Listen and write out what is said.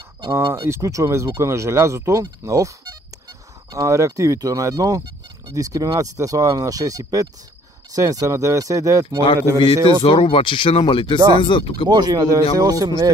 Изключваме звука на желязото, на off. Реактивите на 1, дискриминацията слагаме на 6,5, сенса на 99, може на 98. Ако видите зор, обаче ще намалите сенза. Тук може и на 98, не е.